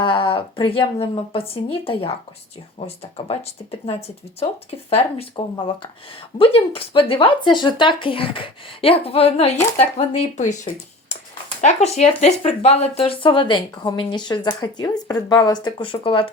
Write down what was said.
Приємлемо по ціні та якості. Ось така, бачите, 15% фермерського молока. Будемо сподіватися, що так, як воно є, так вони і пишуть. Також я теж придбала теж солоденького. Мені щось захотілося, придбала ось таку шоколадку.